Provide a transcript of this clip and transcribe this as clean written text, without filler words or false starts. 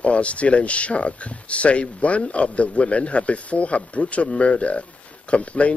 Are still in shock, say one of the women had before her brutal murder complained.